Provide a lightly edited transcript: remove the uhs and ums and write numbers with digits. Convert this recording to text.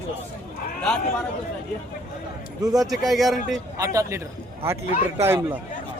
10 ते 12 दिवस राहिले. दुधाची काय guarantee? 8-8 litre. 8 litre टाइमला.